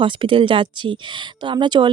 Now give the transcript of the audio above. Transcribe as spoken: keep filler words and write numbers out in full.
Hospital যাচ্ছি। তো আমরা চলে।